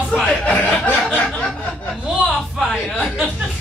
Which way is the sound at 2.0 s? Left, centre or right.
Centre.